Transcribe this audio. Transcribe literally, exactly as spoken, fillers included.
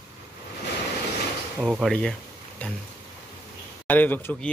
वो खड़ी है। धन अरे रुक चुकी है।